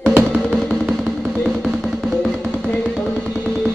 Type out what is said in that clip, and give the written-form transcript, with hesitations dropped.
(no speech)